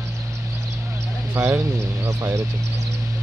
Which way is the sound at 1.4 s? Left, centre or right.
Right.